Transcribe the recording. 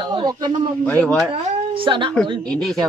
Huwag ka naman. Oy, Sana all. Hindi siya.